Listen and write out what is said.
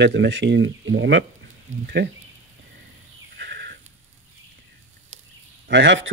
Let the machine warm up. Okay. I have